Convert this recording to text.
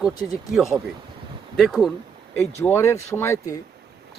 করছে যে কি হবে। দেখুন, এই জোয়ারের সময়তে।